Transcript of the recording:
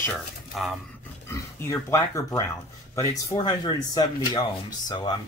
Sure. Either black or brown, but it's 470 ohms, so I'm